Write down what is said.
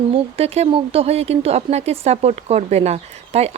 মুখ দেখে মুগ্ধ হয়ে কিন্তু আপনাকে সাপোর্ট করবে না। তাই।